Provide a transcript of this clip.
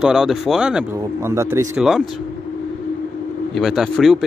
Litoral de fora, né? Vou andar 3 km. E vai estar frio.